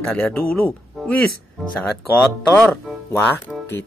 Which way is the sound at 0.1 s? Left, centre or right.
Left.